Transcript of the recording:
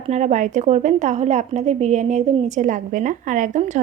আপনারা বাড়িতে করবেন, তাহলে আপনাদের বিরিয়ানি একদম নিচে লাগবে না আর একদম।